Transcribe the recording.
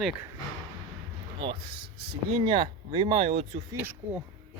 От, сидіння, виймаю оцю фішку.